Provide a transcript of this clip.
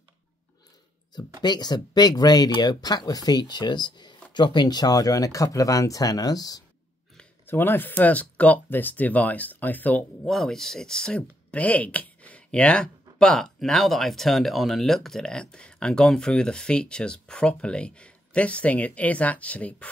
It's a big radio packed with features, drop-in charger and a couple of antennas. So when I first got this device, I thought, whoa, it's so big, yeah? But now that I've turned it on and looked at it and gone through the features properly, this thing is actually